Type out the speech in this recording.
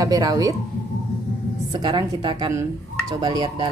Cabai rawit. Sekarang kita akan coba lihat.